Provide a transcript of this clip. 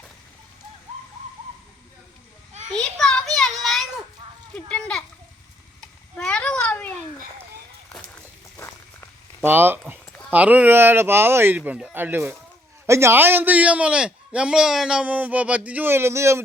ഈ പാവി അല്ലായിരുന്നു കിട്ടണ്ട, വേറെ പാവിയായിരുന്നു. 60 രൂപയുടെ പാവ ഇരിപ്പുണ്ട്. അടിപൊളി. അത് ഞാൻ എന്ത് ചെയ്യാൻ മോനെ? നമ്മൾ പറ്റിച്ചു പോയില്ല, എന്ത് ചെയ്യാൻ?